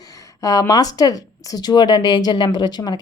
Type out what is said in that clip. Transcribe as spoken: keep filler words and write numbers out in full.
Master switch word and angel number వచ్చి మనకి.